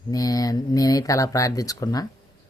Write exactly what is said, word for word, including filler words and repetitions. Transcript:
నే నేనైతే అలా ప్రార్థించుకున్నా.